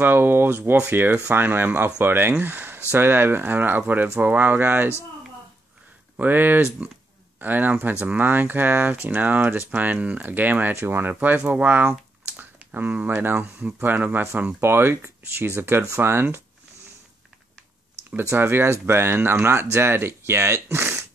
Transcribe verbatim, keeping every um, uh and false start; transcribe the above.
Hello, Wolf here. Finally, I'm uploading. Sorry that I haven't uploaded for a while, guys. Where's... Right now I'm playing some Minecraft, you know, just playing a game I actually wanted to play for a while. I'm right now I'm playing with my friend Bark. She's a good friend. But so have you guys been? I'm not dead yet.